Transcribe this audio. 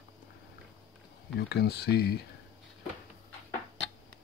You can see.